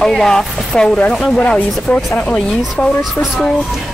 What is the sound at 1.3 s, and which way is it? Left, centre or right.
Speech, left.